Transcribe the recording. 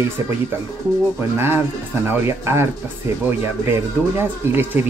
Hice pollito al jugo con harta zanahoria, harta cebolla, verduras y leche.